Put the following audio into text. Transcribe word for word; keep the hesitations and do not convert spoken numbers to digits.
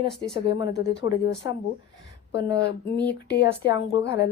नसती. सगळे म्हणत होते थोडे दिवस थांबू, पण मी एकटी असते, आंघोळ घालायला.